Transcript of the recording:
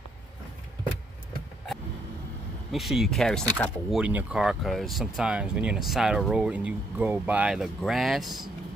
Make sure you carry some type of water in your car, because sometimes when you're on the side of the road and you go by the grass,